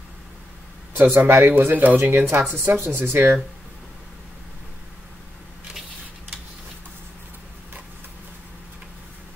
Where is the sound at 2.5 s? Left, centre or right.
Right.